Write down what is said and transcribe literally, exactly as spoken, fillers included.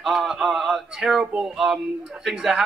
uh, uh, uh, terrible um, things that happen.